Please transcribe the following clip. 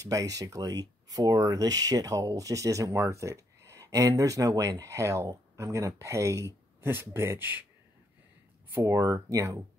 basically, for this shithole just isn't worth it. And there's no way in hell I'm going to pay this bitch for, you know,